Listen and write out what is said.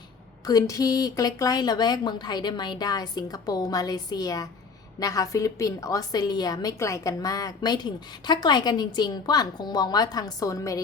พื้นที่ใกล้ๆละแวกเมืองไทยได้ไหมได้ สิงคโปร์ มาเลเซียนะคะ ฟิลิปปินส์ออสเตรเลียไม่ไกลกันมาก ไม่ถึงถ้าไกลกันจริงๆผู้อ่านคงมองว่าทางโซนอเมริ